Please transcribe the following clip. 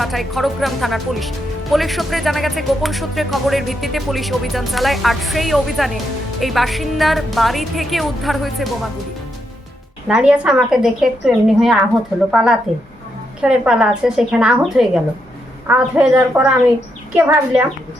পাঠায় খড়গ্রাম থানার police. Police সূত্রে জানা গেছে, গোপন সূত্রে খবরের ভিত্তিতে পুলিশ অভিযান চালায়, আর সেই অভিযানে এই বাসিন্দার বাড়ি থেকে উদ্ধার হয়েছে বোমাগুলি। দাঁড়িয়ে আছে, আমাকে দেখে একটু এমনি হয়ে আহত হলো, পালাতে খেড়ের পালা আছে সেখানে আহত হয়ে গেল। আহত হয়ে যাওয়ার পর আমি কে ভাবলাম।